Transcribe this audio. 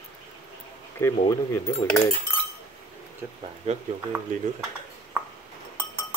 Cái mũi nó nhìn rất là ghê. Chết bà, rớt vô cái ly nước này.